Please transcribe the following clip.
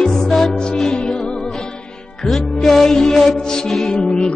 있었지요. 그때의 친구.